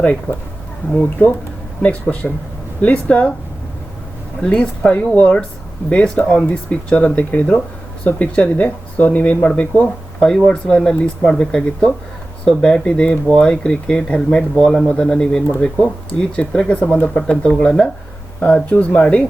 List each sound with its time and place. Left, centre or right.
0.0 s speech: left
1.8 s speech: left
4.4 s speech: left
10.2 s speech: centre